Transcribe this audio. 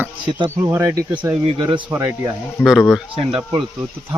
सीताफळ व्हरायटी कसं आहे, विगरस व्हरायटी आहे. शेंडा पळतो तर.